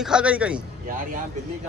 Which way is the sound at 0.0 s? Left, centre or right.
Centre.